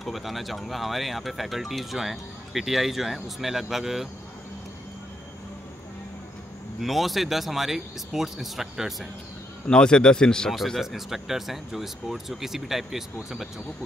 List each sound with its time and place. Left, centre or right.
0.0 s speech: centre
6.8 s speech: centre
9.7 s speech: centre
10.8 s speech: centre